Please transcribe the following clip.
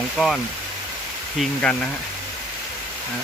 ก้อน พิงกันนะฮะ